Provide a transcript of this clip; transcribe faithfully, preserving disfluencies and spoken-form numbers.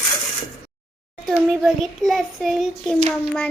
तुम्ही बघितलं असेल की मम्मा.